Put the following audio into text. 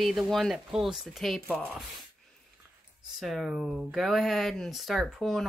Be the one that pulls the tape off. So go ahead and start pulling.